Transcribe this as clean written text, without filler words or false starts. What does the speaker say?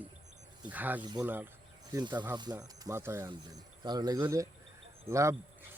ঘাস বোনার চিন্তা ভাবনা মাথায় আনবেন, কারণ এগুলো লাভ।